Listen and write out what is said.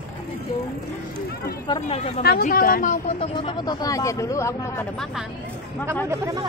Aku pernah sama Kamu kalau majikan. Mau foto-foto, foto aja dulu. Aku mau pada makan. Kamu udah pada makan?